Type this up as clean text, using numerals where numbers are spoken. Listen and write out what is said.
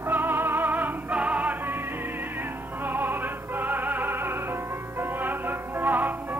Somebody notices when the clock.